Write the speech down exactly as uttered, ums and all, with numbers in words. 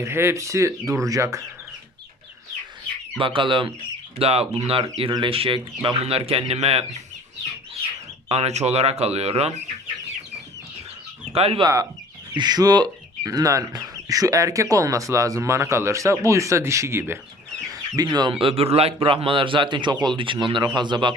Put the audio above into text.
Hepsi duracak. Bakalım daha bunlar irileşecek. Ben bunları kendime anaç olarak alıyorum. Galiba şu şu erkek olması lazım bana kalırsa. Bu ise dişi gibi. Bilmiyorum, öbür light Brahmalar zaten çok olduğu için onlara fazla bak.